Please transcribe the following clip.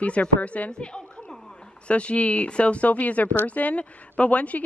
Her person. Oh, come on. So Sophie is her person, but once she